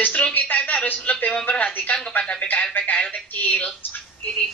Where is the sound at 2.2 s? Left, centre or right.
Left.